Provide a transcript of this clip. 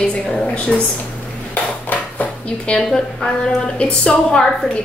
Amazing eyelashes. You can put eyeliner on. It's so hard for me.